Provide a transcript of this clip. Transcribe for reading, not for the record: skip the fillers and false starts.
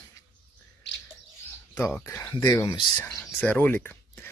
Так, дивимось. Це ролик.